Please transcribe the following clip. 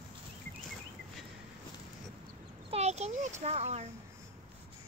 Daddy, can you reach my arm?